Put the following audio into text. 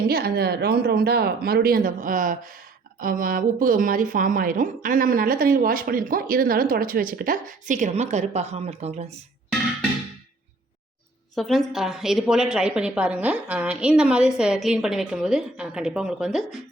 அந்த ரவுண்ட் ரவுண்டாக மறுபடியும் அந்த உப்பு மாதிரி ஃபார்ம் ஆயிரும். ஆனால் நம்ம நல்ல தண்ணியில் வாஷ் பண்ணியிருக்கோம், இருந்தாலும் தொடச்சி வச்சுக்கிட்டா சீக்கிரமாக கருப்பாகாமல் இருக்கும் friends. So friends, இது போல் ட்ரை பண்ணி பாருங்கள். இந்த மாதிரி க்ளீன் பண்ணி வைக்கும்போது கண்டிப்பாக உங்களுக்கு வந்து